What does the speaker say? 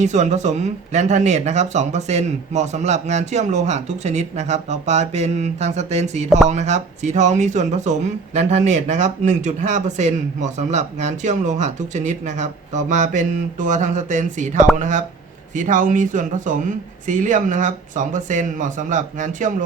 มีส่วนผสมแลนทาเนตนะครับ 2%เหมาะสำหรับงานเชื่อมโลหะทุกชนิดนะครับ ต่อไปเป็นทังสเตนสีทองนะครับ สีทองมีส่วนผสมแลนทาเนตนะครับ 1.5%เหมาะสำหรับงานเชื่อมโลหะทุกชนิดนะครับ ต่อมาเป็นตัวทังสเตนสีเทานะครับ สีเทามีส่วนผสมซีเรียมนะครับ 2%เหมาะสำหรับงานเชื่อมโล